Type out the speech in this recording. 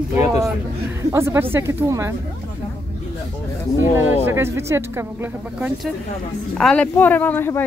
No ja też nie. O, zobaczcie, jakie tłumy. Ile jakaś wycieczka w ogóle chyba kończy. Ale porę mamy chyba.